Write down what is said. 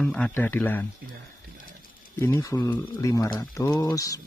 Ada di lahan. Iya, di lahan. Ini full 500.